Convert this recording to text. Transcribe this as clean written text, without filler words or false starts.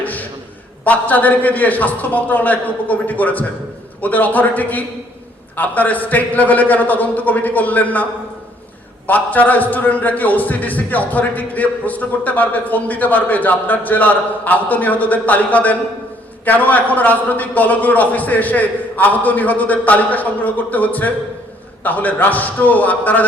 বাচ্চাদেরকে দিয়ে স্বাস্থ্য মন্ত্রণালয় একটা উপকমিটি করেছেন, ওদের অথরিটি কি? আপনারা স্টেট লেভেলে কেন তদন্ত কমিটি করলেন না? বাচ্চারা, স্টুডেন্টরা কি ওসিডিসি কে অথরিটি দিয়ে প্রশ্ন করতে পারবে, ফোন দিতে পারবে যে আপনার জেলার আহত নিহতদের তালিকা দেন? কেন এখন রাজনৈতিক দলগুলোর অফিসে এসে আহত নিহতদের তালিকা সংগ্রহ করতে হচ্ছে? তাহলে রাষ্ট্র আপনারা।